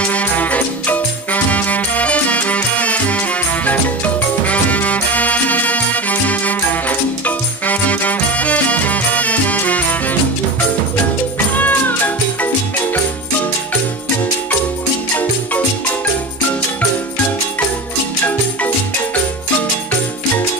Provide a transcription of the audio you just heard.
(no speech)